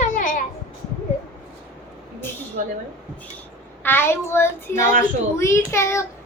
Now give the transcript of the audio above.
কি বলছিস বল এবারে? আমি বলছিলাম কি নাও, আসো। তুই কেন?